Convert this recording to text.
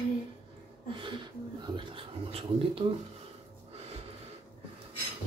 A ver, déjame un segundito.